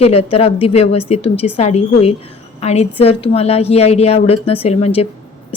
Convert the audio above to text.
केलं तर अगदी व्यवस्थित तुमची साडी होईल. आणि जर तुम्हाला ही आयडिया आवडत नसेल, म्हणजे